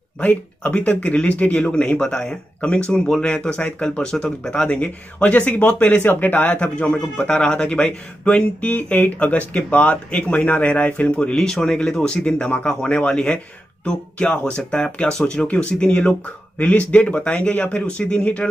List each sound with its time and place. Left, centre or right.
0.2 s speech: left